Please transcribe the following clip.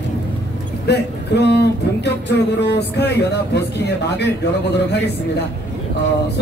네, 그럼 본격적으로 스카이 연합 버스킹의 막을 열어보도록 하겠습니다.